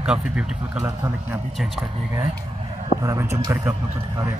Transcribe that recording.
काफ़ी beautiful colour था, लेकिन अभी चेंज कर दिया गया है। थोड़ा मैं जूम करके आप लोग को दिखा रहा हूँ।